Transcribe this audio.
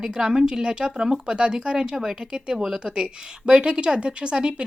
आणि ग्रामीण जिल्ह्याच्या प्रमुख पदाधिकाऱ्यांच्या बैठकीत ते बोलत होते. बैठकीच्या अध्यक्षस्थानी.